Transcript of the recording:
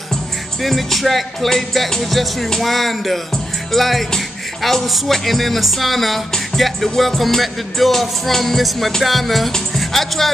Then the track played back was just rewinder. Like I was sweating in a sauna. Got the welcome at the door from Miss Madonna. I tried.